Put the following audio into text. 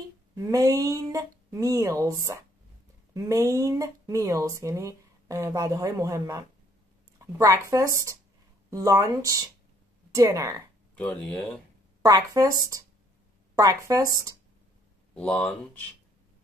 Main meals. Main meals یعنی وعده های مهمم. Breakfast, lunch, dinner. دور دیگه. Breakfast, breakfast. Lunch.